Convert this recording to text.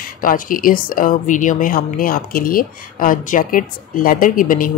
तो आज की इस वीडियो में हमने आपके लिए जैकेट्स लेदर की बनी हुई।